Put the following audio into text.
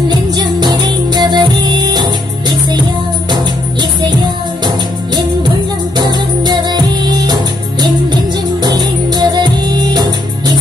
நெஞ்சம் நிறைந்தவரே இசையா இசையா, என் உள்ளம் கவர்ந்தவரே, என் நெஞ்சம் நிறைந்தவரே.